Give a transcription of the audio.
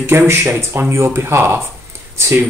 Negotiate on your behalf to